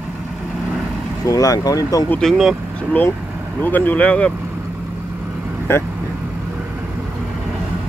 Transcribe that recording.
ช่วงล่างเขานี่ต้องพูดถึงเนาะสุดลงรู้กันอยู่แล้วครับ